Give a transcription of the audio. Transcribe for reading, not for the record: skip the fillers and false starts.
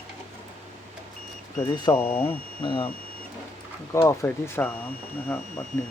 เฟสที่2นะครับ แล้วก็เฟสที่3นะครับ บัตร1